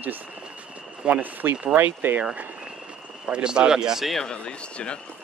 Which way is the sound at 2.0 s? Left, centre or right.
Right.